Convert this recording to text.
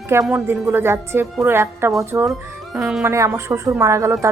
কেমন দিনগুলো যাচ্ছে। পুরো একটা বছর মানে আমার শ্বশুর মারা গেল তার।